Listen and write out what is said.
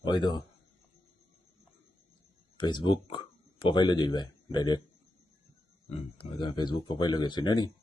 ওই দেখো, Facebook প্রোফাইলো যাইবায় direct. ওই দেখো, ফেসবুক প্রোফাইলো গেছি, না নি?